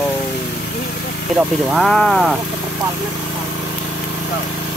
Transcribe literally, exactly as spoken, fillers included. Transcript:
Hidup hidup. Ah.